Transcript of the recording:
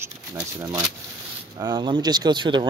Nicer than mine. Let me just go through the